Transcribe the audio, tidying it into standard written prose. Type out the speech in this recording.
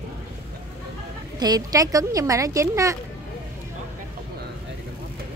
Thì trái cứng nhưng mà nó chín á.